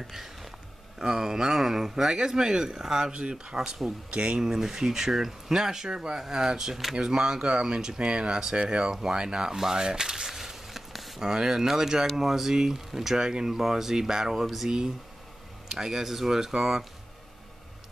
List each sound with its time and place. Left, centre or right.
0.9 s speech: centre
3.1 s speech: right
3.5 s speech: right
4.1 s speech: right
4.4 s speech: centre
6.7 s speech: centre
7.0 s speech: right
10.9 s a sound: centre
11.1 s speech: right
13.2 s speech: right
14.4 s speech: centre
15.7 s speech: centre